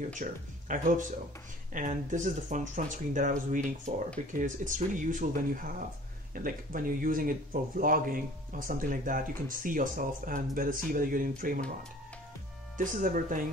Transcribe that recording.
Future. I hope so. And this is the front screen that I was waiting for, because it's really useful when you have, like when you're using it for vlogging or something like that, you can see yourself and see whether you're in frame or not. This is everything.